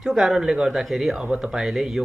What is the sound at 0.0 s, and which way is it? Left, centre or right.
Speech, centre.